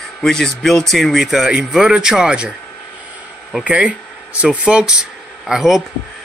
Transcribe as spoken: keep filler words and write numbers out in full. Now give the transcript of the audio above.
which is built in with an inverter charger. Okay, so folks, I hope.